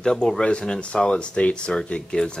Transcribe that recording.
Double resonant solid state circuit gives